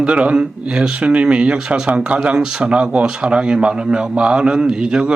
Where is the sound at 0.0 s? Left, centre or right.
Right.